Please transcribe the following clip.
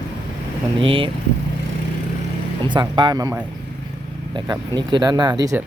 วันนี้ ผมสั่งป้ายมาใหม่ นะครับนี่คือด้านหน้าที่เสร็จ